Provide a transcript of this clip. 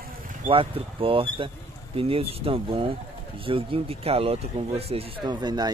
Quatro portas, pneus estão bons, joguinho de calota como vocês estão vendo aí.